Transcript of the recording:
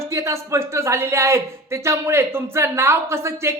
गोष्टी आता स्पष्ट झालेल्या आहेत. त्याच्यामुळे तुमचं नाव कसं चेक